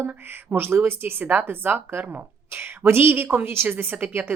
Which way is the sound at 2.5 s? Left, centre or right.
Right.